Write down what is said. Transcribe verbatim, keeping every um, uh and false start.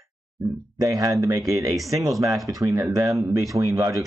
They had to make it a singles match between them, between Roderick.